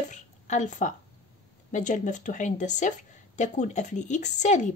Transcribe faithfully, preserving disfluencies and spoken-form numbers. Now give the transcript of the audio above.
ألفا مجال مفتوح عند الصفر تكون f ل x سالب.